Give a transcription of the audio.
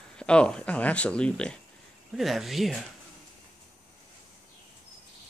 Oh, absolutely. Look at that view.